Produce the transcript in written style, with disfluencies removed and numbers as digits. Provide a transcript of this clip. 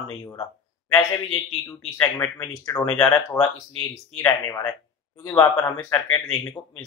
नहीं हो रहा। वैसे भी ये T2T segment में लिस्टेड होने जा रहा है, थोड़ा इसलिए रिस्की रहने वाला है क्योंकि वहाँ पर हमें सर्किट देखने को मिल।